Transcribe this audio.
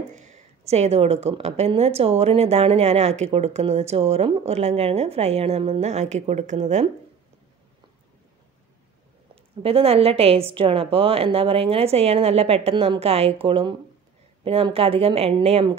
ചെയ്ത് കൊടുക്കും. അപ്പോൾ ഇന്ന് ചോറിന് ഇതാണ് ഞാൻ ആക്കി കൊടുക്കുന്നത്. ചോറും ഉരുളൻകിഴങ്ങ് ഫ്രൈ ആണ് നമ്മളിന്ന് ആക്കി കൊടുക്കുന്നത്. അപ്പോൾ ഇത് നല്ല ടേസ്റ്റുമാണ്. അപ്പോൾ എന്താ പറയുക, ഇങ്ങനെ ചെയ്യാൻ നല്ല പെട്ടെന്ന് നമുക്ക് ആയിക്കോളും. പിന്നെ നമുക്കധികം എണ്ണയും നമുക്ക്